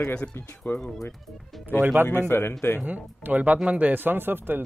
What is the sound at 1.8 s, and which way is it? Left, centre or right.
Speech, right.